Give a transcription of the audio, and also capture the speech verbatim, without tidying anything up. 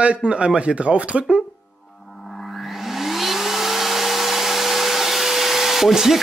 Einmal hier drauf drücken. Und hier